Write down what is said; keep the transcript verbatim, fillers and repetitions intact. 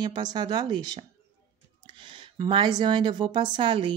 Passado a lixa. Mas eu ainda vou passar ali.